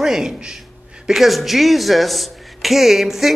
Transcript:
Strange, because Jesus came, think